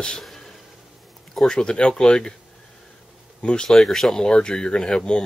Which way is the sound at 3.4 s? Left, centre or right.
Left.